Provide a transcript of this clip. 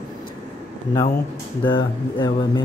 Now the